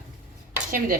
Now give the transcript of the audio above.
Şimdi.